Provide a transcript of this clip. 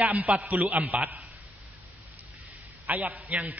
44 ayat yang